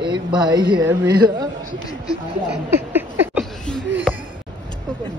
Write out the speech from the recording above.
एक भाई है मेरा।